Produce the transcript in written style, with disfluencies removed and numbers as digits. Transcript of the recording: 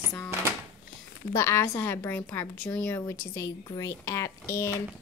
Song. But I also have BrainPop Junior, which is a great app, and